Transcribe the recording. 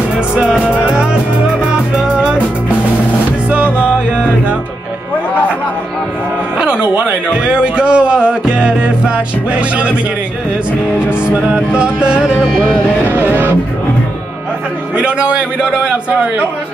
I don't know what I know. Here we go again, infatuation. We know the beginning. Just when I thought that it would end. We don't know it. We don't know it. I'm sorry.